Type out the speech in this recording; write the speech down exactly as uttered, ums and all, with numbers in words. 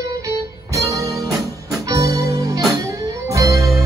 (no speech)